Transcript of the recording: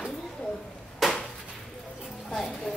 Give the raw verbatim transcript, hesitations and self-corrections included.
はい。